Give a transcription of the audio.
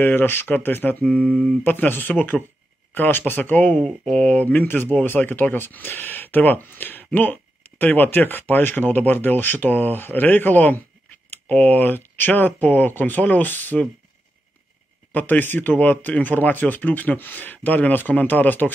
Ir aš kartais net pats nesusivokiu, ką aš pasakau, o mintys buvo visai kitokios. Tai va, nu, tai va tiek paaiškinau dabar dėl šito reikalo. O čia po konsoliaus pataisytų vat informacijos pliūpsnių dar vienas komentaras toks.